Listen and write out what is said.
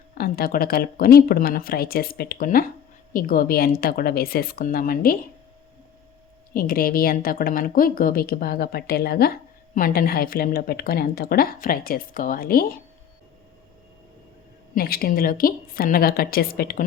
అంతా కూడా కలుపుకొని ఇప్పుడు మనం ఫ్రై చేసి పెట్టుకున్న ఈ గోబీ అంతా కూడా వేసేసుకుందామండి. ఈ గ్రేవీ అంతా కూడా మనకు ఈ గోబీకి బాగా పట్టేలాగా మంటని హై ఫ్లేమ్లో పెట్టుకొని అంతా కూడా ఫ్రై చేసుకోవాలి. నెక్స్ట్ ఇందులోకి సన్నగా కట్ చేసి పెట్టుకున్న